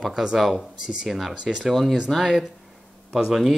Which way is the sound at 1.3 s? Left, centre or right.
Centre.